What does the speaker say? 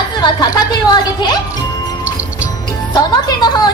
ずは片手を上げて、その手の方。